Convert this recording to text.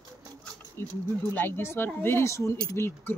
If we will do like this work, very soon it will grow.